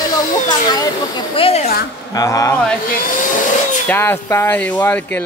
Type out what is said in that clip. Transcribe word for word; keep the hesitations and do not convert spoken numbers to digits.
Lo buscan a él porque puede, va. Ajá. No, es que ya está igual que